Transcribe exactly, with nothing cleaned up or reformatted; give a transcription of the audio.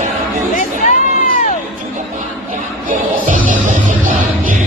Let's go!